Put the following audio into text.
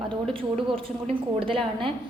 അതുകൊണ്ട് ചൂട് കുറച്ചും കൂടി കൂടുതലാണ്.